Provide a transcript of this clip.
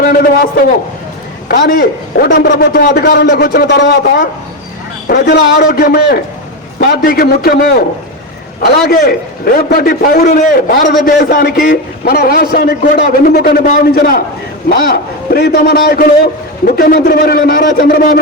అనేది వాస్తవం. కానీ కూటమి ప్రభుత్వం అధికారంలోకి వచ్చిన తర్వాత ప్రజల ఆరోగ్యమే పార్టీకి ముఖ్యము. అలాగే రేపటి పౌరులే భారతదేశానికి, మన రాష్ట్రానికి కూడా వెన్నుముకని భావించిన మా ప్రీతమ నాయకులు ముఖ్యమంత్రి వర్యులు నారా చంద్రబాబు.